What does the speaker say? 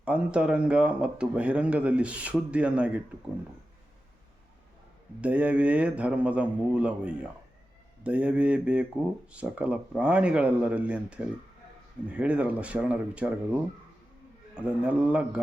ಅಂತರಂಗ ಮತ್ತು ಬಹಿರಂಗದಲ್ಲಿ ಶುದ್ಧಿಯನ್ನಾಗಿಟ್ಟುಕೊಂಡು ದಯವೇ ಧರ್ಮದ ಮೂಲವಯ್ಯ, ದಯವೇ ಬೇಕು ಸಕಲ ಪ್ರಾಣಿಗಳೆಲ್ಲರಲ್ಲಿ ಅಂಥೇಳಿ ಹೇಳಿದರಲ್ಲ ಶರಣರ ವಿಚಾರಗಳು, ಅದನ್ನೆಲ್ಲ.